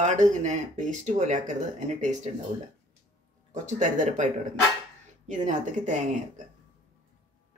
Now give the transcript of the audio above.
ഇങ്ങനെ പേസ്റ്റ് പോലെ ആക്കരുത്, അതിന് ടേസ്റ്റ് ഉണ്ടാവില്ല. കുറച്ച് തരിതരിപ്പായിട്ട് കിടക്കണം. ഇതിനകത്തേക്ക് തേങ്ങ ചേർക്കുക.